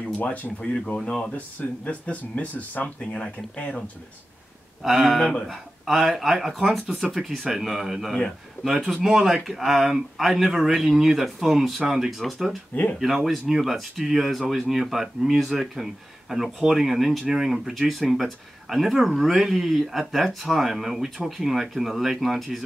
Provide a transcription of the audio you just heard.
You watching for you to go, no, this misses something and I can add on to this? Do you remember that? I can't specifically say no. Yeah. No, it was more like I never really knew that film sound existed. Yeah. You know, I always knew about studios, I always knew about music and recording and engineering and producing, but I never really, at that time, and we're talking like in the late 90s,